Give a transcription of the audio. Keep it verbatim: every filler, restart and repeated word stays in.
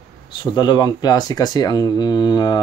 So dalawang klase kasi ang uh,